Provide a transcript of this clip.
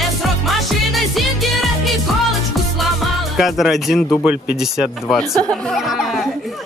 Срок машина Зингера иголочку сломала. Кадр 1, дубль 50-20.